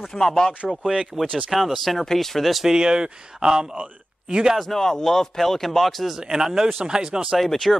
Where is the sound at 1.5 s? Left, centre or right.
Centre.